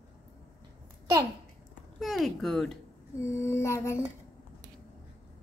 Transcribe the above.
10. Very good. 11.